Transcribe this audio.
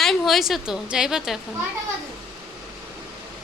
Time হয়েছে তো, যাইবা তো এখন। কয়টা বাজে?